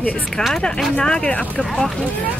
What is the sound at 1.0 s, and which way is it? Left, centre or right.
Speech, left.